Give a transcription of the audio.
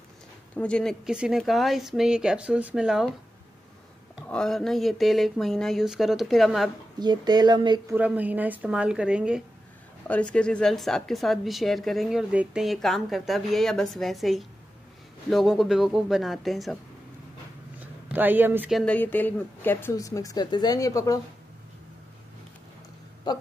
तो मुझे किसी ने कहा इसमें ये कैप्सूल्स मिलाओ और ना ये तेल एक महीना यूज़ करो। तो फिर हम अब ये तेल हम एक पूरा महीना इस्तेमाल करेंगे और इसके रिज़ल्ट्स आपके साथ भी शेयर करेंगे और देखते हैं ये काम करता भी है या बस वैसे ही लोगों को बेवकूफ़ बनाते हैं सब। तो आइए हम इसके अंदर ये तेल कैप्सूल्स मिक्स करते हैं। ज़ैन ये पकड़ो।